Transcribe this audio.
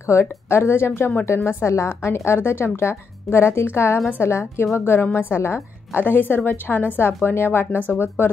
तिखट, अर्धा चमचा मटण मसाला आणि अर्धा चमचा घरातील काळा मसाला किंवा गरम मसाला. आता हे सर्व छान असं आपण या वाटणासोबत.